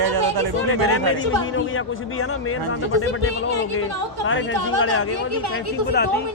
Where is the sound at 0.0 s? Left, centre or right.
Right.